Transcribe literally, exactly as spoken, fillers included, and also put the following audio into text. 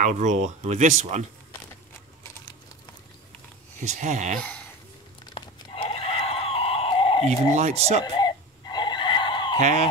Roar. And with this one, his hair even lights up. Hair.